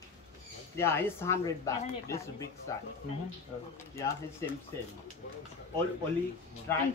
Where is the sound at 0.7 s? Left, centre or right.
Centre.